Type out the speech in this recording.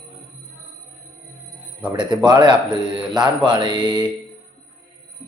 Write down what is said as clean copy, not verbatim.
बाबड्या, ते बाळ आहे आपलं, लहान बाळ आहे.